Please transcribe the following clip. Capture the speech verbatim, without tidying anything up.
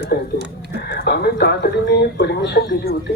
येते. आम्ही तातडीने परमिशन दिली होती.